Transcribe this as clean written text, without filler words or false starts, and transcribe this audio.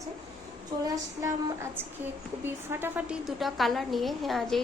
চলে আসলাম আজকে খুবই ফাটাফাটি দুটো কালার নিয়ে। যে।